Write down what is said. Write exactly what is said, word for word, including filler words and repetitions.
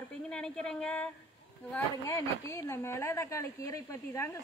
இருப்பீங்கன்னு நினைக்கிறேங்க. இங்க பாருங்க, இன்னைக்கு இந்த மிளகு தக்காளி கீரை பற்றி தாங்க.